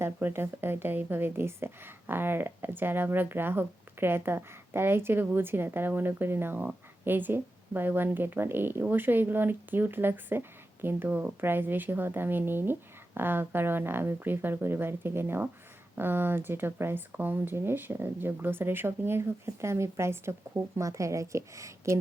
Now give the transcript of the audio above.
তারপর এটা এটা এইভাবে দিচ্ছে। আর যারা আমরা গ্রাহক ক্রেতা তারা অ্যাকচুয়ালি বুঝি না, তারা মনে করি না এই যে by one get one. এই অবশ্যই এগুলো অনেক কিউট লাগছে, কিন্তু প্রাইস বেশি হওয়াতে আমি নিইনি, কারণ আমি প্রিফার করি বাইরে থেকে নেওয়া, যেটা প্রাইস কম জিনিস। যে গ্রোসারি শপিংয়ের ক্ষেত্রে আমি প্রাইসটা খুব মাথায় রাখি। কিন্তু।